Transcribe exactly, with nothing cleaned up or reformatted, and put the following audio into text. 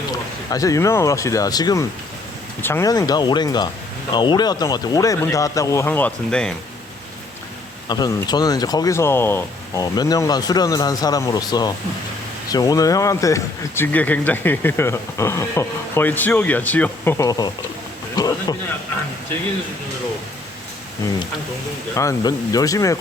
아, 진짜 유명한 오락실이야. 지금 작년인가 올해인가, 아, 올해였던 것 같아. 올해 문 닫았다고 한 것 같은데, 아무튼 저는 이제 거기서 어, 몇 년간 수련을 한 사람으로서 지금 오늘 형한테 진 게 굉장히 거의 지옥이야, 지옥. 나는 그냥 약간 즐기는 수준으로 음. 한 정도인데. 한 몇, 열심히.